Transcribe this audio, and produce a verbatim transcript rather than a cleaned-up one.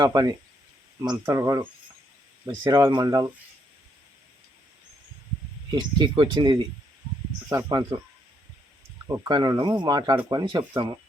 పని మంతనగూడు, బషీరాబాద్ మండల్ ఎస్టీకి వచ్చింది ఇది. సర్పంచ్ ఒక్కనే ఉన్నాము, మాట్లాడుకొని చెప్తాము.